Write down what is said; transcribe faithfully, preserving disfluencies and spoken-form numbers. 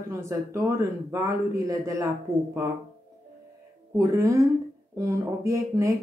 Pătrunzător în valurile de la pupă. Curând, un obiect negru.